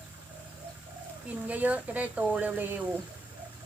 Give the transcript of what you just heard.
กินเยอะๆ จะได้โตเร็วๆ